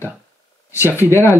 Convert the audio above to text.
Si affiderà